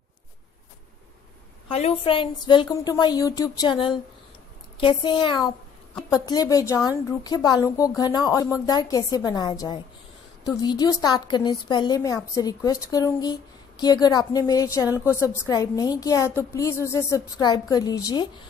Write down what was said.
Hello friends, welcome to my YouTube channel. कैसे हैं आप? पतले बेजान रूखे बालों को घना और चमकदार कैसे बनाया जाए, तो वीडियो स्टार्ट करने से पहले मैं आपसे रिक्वेस्ट करूंगी कि अगर आपने मेरे चैनल को सब्सक्राइब नहीं किया है तो प्लीज़ उसे सब्सक्राइब कर लीजिए।